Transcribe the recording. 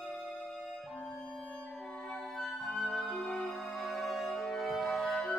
(no speech)